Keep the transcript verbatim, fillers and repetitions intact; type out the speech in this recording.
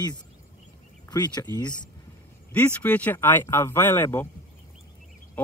These creature is, these creatures are available.